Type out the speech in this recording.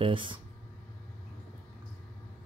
This.